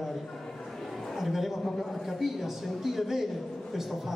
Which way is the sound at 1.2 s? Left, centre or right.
Centre.